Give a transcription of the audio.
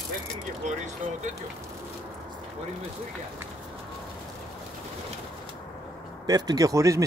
Πέφτουν και χωρίς το τέτοιο. Χωρίς μεσούρια. Πέφτουν και χωρίς.